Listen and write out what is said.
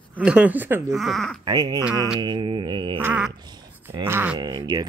どうしたんどうした。はい。